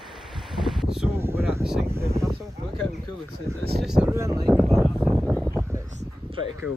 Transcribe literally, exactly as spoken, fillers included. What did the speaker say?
So we're at Sinclair Castle. Look how cool this is. It's just a ruin like, but it's pretty cool.